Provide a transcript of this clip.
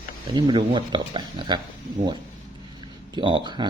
ตอนนี้มาดูงวดต่อไปนะครับ งวด ที่ออก